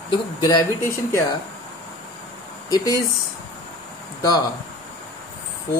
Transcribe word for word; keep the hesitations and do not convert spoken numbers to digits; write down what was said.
देखो ग्रेविटेशन क्या है, it is the.